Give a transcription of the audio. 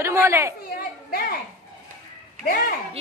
Muli. Be! Be!